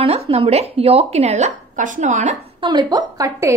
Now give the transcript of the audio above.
നമ്മുടെ യോക്കിനുള്ള കഷ്ണമാണ് നമ്മളിപ്പോൾ കട്ട്.